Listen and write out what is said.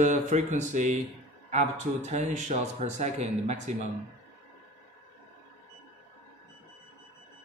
The frequency up to 10 shots per second maximum.